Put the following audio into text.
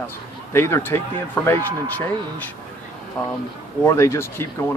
They either take the information and change, or they just keep going.